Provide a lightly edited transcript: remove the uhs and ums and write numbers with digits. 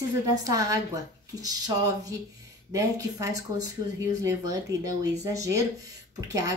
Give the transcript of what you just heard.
Precisa dessa água que chove, né, que faz com que os rios levantem, não é exagero, porque a